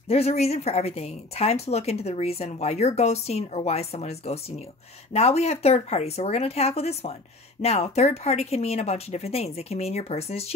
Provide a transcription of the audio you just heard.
There's a reason for everything. Time to look into the reason why you're ghosting or why someone is ghosting you. Now we have third party, so we're going to tackle this one. Now, third party can mean a bunch of different things. It can mean your person is